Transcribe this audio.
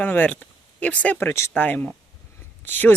Конверт і все прочитаємо. Що